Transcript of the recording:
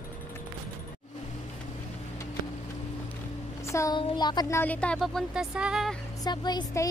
So, lakad na ulit tayo papunta sa subway station.